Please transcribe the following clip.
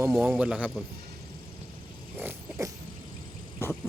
วมองเบิดแล้วครับผม